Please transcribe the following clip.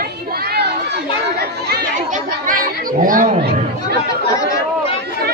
Ayo.